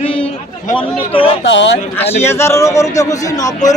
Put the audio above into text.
মন মতো 80,000-এরও গরু দেখেছি, 90।